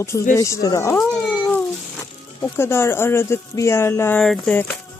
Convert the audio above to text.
35 lira. Aa, o kadar aradık bir yerlerde.